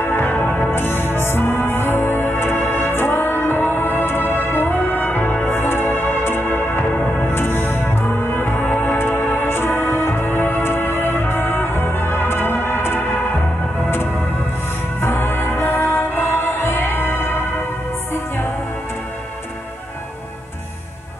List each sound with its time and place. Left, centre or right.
0.0 s music: left
0.7 s music: left
15.0 s music: left